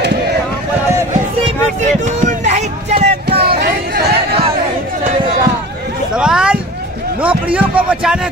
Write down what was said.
CBT 2 नहीं चलेगा, नहीं चलेगा, नहीं चलेगा। सवाल नौकरियों को बचाने।